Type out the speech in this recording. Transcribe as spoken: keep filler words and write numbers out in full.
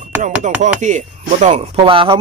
พี่น้องบ่ต้องคล้องที่บ่ต้องเพราะว่าเฮา